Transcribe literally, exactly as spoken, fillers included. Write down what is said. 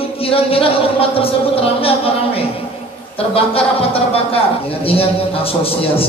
Kira-kira rumah tersebut ramai apa ramai? Terbakar apa terbakar? Ingat-ingat asosiasi.